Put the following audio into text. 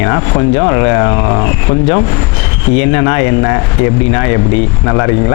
கொஞ்சம் கொஞ்சம் என்னன்னா என்ன, எப்படின்னா எப்படி, நல்லா இருக்கீங்களா?